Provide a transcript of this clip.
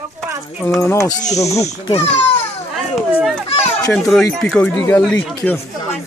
Al nostro gruppo Centro Ippico di Gallicchio.